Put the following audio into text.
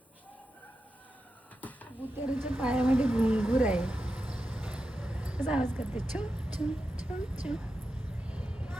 बुतेरूच्या पायामध्ये घुंगूर आहे. कसा आवाज करते? छुम छुम छुम छुम.